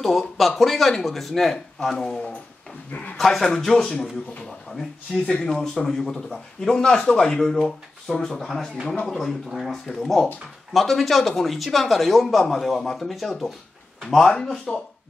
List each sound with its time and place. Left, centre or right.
0.4 s speech: centre
2.9 s speech: left
3.2 s speech: centre